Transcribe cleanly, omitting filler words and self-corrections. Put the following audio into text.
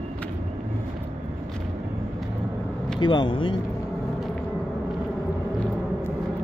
Aquí vamos, ¿eh?